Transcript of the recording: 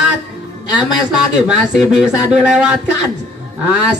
MS lagi masih bisa dilewatkan.